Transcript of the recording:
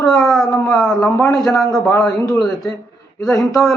ನಮ್ಮ ಲಂಬಾಣಿ ಜನಾಂಗ ಭಾಳ ಹಿಂದುಳಿದೈತಿ. ಇದು ಇಂಥವೆಲ್ಲ.